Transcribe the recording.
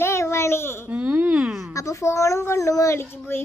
പണി. അപ്പൊ ഫോണും കൊണ്ട് മേളിക്ക് പോയി.